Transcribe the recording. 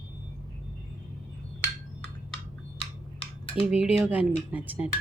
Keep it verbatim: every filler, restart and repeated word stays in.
ఈ వీడియో కానీ మీకు నచ్చినట్లయితే.